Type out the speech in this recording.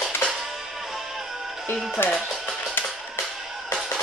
Be prepared.